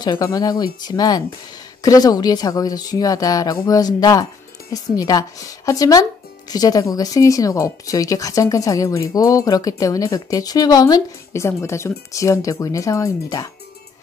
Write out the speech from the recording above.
절감은 하고 있지만 그래서 우리의 작업이 더 중요하다라고 보여진다 했습니다. 하지만 규제 당국의 승인 신호가 없죠. 이게 가장 큰 장애물이고 그렇기 때문에 백트의 출범은 예상보다 좀 지연되고 있는 상황입니다.